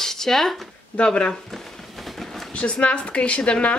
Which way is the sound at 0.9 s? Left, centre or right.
Left.